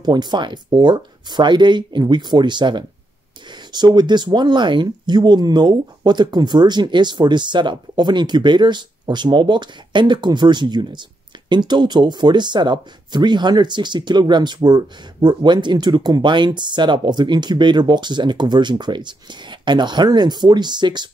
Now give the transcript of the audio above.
0.5, or Friday in week 47. So with this one line, you will know what the conversion is for this setup of an incubators or small box and the conversion unit. In total, for this setup, 360 kilograms went into the combined setup of the incubator boxes and the conversion crates, and 146.